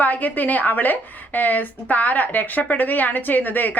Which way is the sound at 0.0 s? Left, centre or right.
Left.